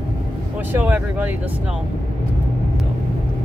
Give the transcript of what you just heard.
We'll show everybody the snow. So.